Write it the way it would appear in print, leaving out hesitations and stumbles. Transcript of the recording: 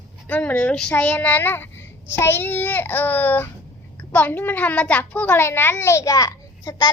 มันเหมือนเราใช้อันนั้นอะใช้ กระป๋องที่มันทำมาจากพวกอะไรนะเหล็กอะสแต